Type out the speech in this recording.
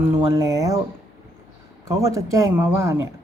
ำนวณแล้ว เขาก็จะแจ้งมาว่าเนี่ย